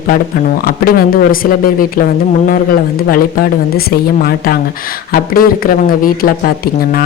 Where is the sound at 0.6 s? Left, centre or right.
Left.